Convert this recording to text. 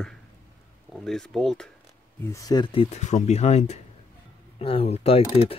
On this bolt, insert it from behind. I will tighten it.